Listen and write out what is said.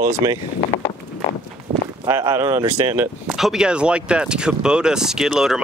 Follows me. I don't understand it. Hope you guys like that Kubota Skidloader.